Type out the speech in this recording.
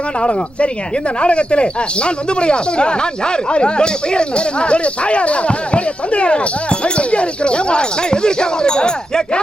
நாடகம். சரிங்க. இந்த நாடகத்திலே நான் வந்து முடியாது. நான் யார்? என்னுடைய பெயர் என்ன? என்னுடைய தாயார் யார்? என்னுடைய தந்தையார் யார்? நான் எங்கே இருக்கிறோம்? நான் எதற்காக வந்திருக்கிறேன்? என்